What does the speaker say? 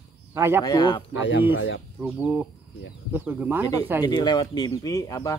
Rayap tuh, habis, Rayap. Rubuh. Iya. Terus bagaimana Jadi lewat mimpi Abah.